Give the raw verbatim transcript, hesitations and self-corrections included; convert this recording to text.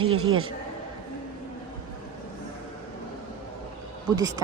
Here, here. Buddhist.